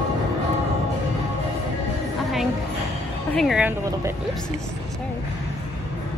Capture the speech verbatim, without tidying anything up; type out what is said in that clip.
I'll hang, I'll hang around a little bit. Oopsies, sorry.